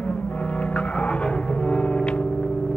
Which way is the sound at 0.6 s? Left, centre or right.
Centre.